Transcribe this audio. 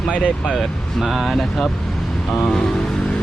ไม่ได้เปิดมานะครับ